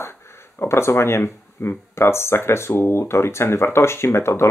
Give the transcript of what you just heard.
Opracowaniem prac z zakresu teorii ceny wartości, metodologii.